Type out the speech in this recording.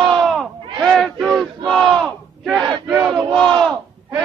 Hands too small, can't build a wall.